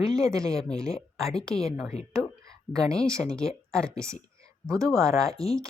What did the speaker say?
ವೀಳ್ಯದೆಲೆಯ ಮೇಲೆ ಅಡಿಕೆಯನ್ನು ಇಟ್ಟು ಗಣೇಶನಿಗೆ ಅರ್ಪಿಸಿ. ಬುಧವಾರ ಈ.